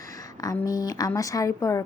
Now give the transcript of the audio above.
আমি আমার শাড়ি পরার।